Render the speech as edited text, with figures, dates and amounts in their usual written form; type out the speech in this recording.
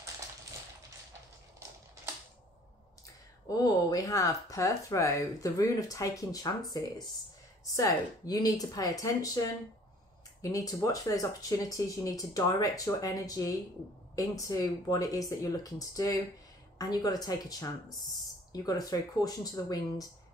Oh, we have Perthro, the rune of taking chances. So you need to pay attention. You need to watch for those opportunities. You need to direct your energy into what it is that you're looking to do. And you've got to take a chance. You've got to throw caution to the wind.